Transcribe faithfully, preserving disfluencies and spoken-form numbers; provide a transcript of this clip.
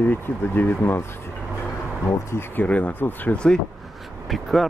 девяти до девятнадцати. Балтийский рынок. Тут швецы, пекарни.